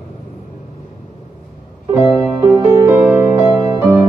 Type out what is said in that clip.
(no speech)